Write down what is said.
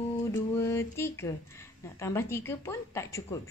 2, 3. Nak tambah 3 pun tak cukup.